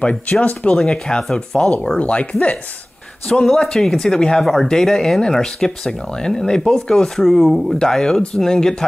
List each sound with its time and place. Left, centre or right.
0.0 s speech: left
0.7 s speech: centre
2.0 s speech: left
3.3 s speech: centre